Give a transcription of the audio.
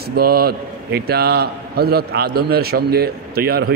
নিসবত এটা হযরত আদমের সঙ্গে তৈয়ার।